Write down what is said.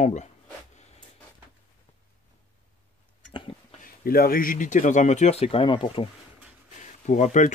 Et la rigidité dans un moteur, c'est quand même important. Pour rappel,